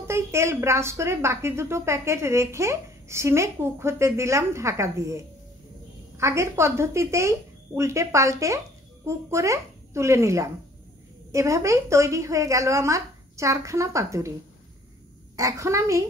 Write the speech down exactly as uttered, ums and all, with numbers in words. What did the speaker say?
তেল ব্রাশ করে বাকি দুটো প্যাকেট রেখে সিমে কুক হতে দিলাম ঢাকা দিয়ে। আগের পদ্ধতিতেই উল্টে পাল্টে কুক করে তুলে নিলাম। এভাবেই তৈরি হয়ে গেল আমার চারখানা পাতুরি। এখন আমি।